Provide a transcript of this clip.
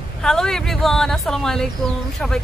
Hello everyone, আসসালামু আলাইকুম। সবাই।